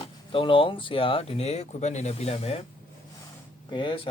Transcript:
သုံးလုံးဆရာဒီနေ့ခွေပတ်နေနဲ့ပြီးလိုက်မယ်။ကဲဆရာ။